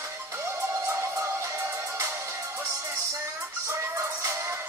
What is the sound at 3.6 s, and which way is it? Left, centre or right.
Music, right.